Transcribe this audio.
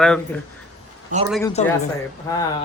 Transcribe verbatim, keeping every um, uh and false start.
आरूला घेऊन चालू. या साहेब हा.